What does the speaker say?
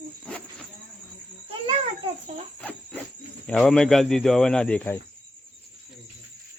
કેટલો મોટો છે? હવે મેં ગાલ દીધો, હવે ના દેખાય.